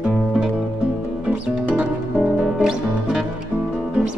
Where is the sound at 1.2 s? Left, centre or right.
Right.